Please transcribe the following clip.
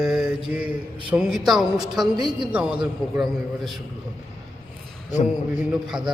যে সঙ্গীতা অনুষ্ঠান দিয়েই কিন্তু আমাদের প্রোগ্রাম এবারে শুরু হবে এবং বিভিন্ন ফাদার।